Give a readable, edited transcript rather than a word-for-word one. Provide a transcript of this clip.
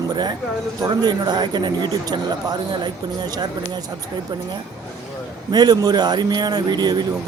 நம்புகிறேன். தொடர்ந்து என்னோடய ஹாய்கண்ணன் யூடியூப் சேனலை பாருங்கள், லைக் பண்ணுங்கள், ஷேர் பண்ணுங்கள், சப்ஸ்கிரைப் பண்ணுங்கள். மேலும் ஒரு அருமையான வீடியோவில் உங்கள்.